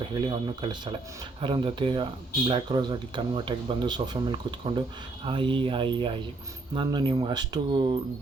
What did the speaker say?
ಹೇಳಿ ಅವನು ಕಳಿಸ್ತಾಳೆ. Arundhati black rose ಆಗಿ ಕನ್ವರ್ಟ್ ಆಗಿ ಬಂದು ಸೋಫಾ ಮೇಲೆ ಕೂತ್ಕೊಂಡು, ಆಯಿ ಆಯಿ ಆಯಿ, ನಾನು ನೀವು ಅಷ್ಟು.